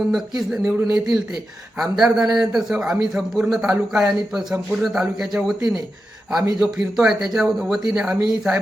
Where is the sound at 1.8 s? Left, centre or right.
Centre.